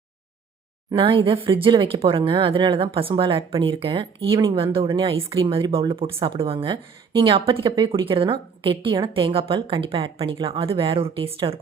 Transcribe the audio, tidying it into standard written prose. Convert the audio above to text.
நான் இதை ஃப்ரிட்ஜில் வைக்க போகிறேங்க. அதனால தான் பசும்பால் ஆட் பண்ணியிருக்கேன். ஈவினிங் வந்த உடனே ஐஸ்கிரீம் மாதிரி பவுலில் போட்டு சாப்பிடுவாங்க. நீங்கள் அப்போதைக்கப்பவே குடிக்கிறதுனா கெட்டியான தேங்காய் பால் கண்டிப்பாக ஆட் பண்ணிக்கலாம். அது வேற ஒரு டேஸ்ட்டாக இருக்கும்.